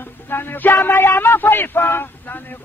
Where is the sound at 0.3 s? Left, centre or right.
Left.